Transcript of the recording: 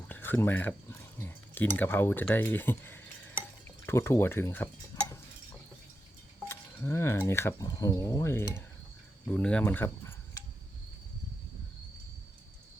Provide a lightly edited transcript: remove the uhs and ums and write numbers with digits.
ขึ้นมาครับ กินกะเพราจะได้ ทั่วๆถึงครับ นี่ครับโอ้ย ดูเนื้อมันครับ